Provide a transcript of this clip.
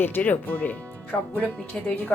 প্লেটের ওপরে। সবগুলো পিঠে তৈরি।